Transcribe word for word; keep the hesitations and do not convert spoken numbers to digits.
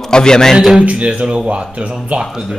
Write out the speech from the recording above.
Ovviamente. Ne devi uccidere solo quattro, sono un sacco di.